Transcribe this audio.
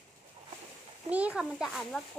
นี่ค่ะมันจะอ่านว่า